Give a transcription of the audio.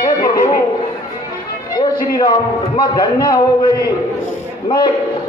हे प्रभु, हे श्री राम, मैं धन्य हो गई। मैं।